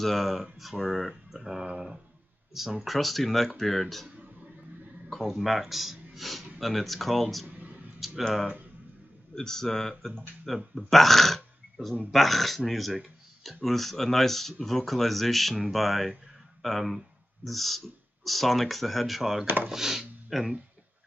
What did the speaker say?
For some crusty neckbeard called Max, and it's called it's a Bach, as in Bach's music, with a nice vocalization by this Sonic the Hedgehog, and.